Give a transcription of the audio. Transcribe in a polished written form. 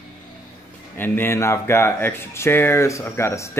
And then I've got extra chairs. I've got a